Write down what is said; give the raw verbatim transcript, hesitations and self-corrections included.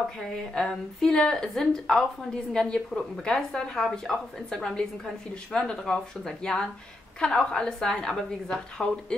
Okay, ähm, viele sind auch von diesen Garnier-Produkten begeistert, habe ich auch auf Instagram lesen können. Viele schwören da drauf, schon seit Jahren. Kann auch alles sein, aber wie gesagt, Haut